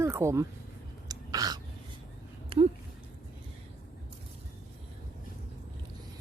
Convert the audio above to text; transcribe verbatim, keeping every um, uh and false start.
ขม